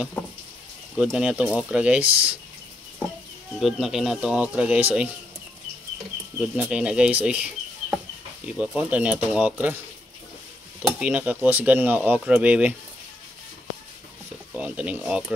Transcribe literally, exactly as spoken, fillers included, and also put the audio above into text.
Good na niya tong okra, guys. Good na kay na tong okra, guys, oy. Good na kay na, guys, oy. Iba konta niya tong okra. Itong pinakakusgan nga okra, baby. So konta ning okra.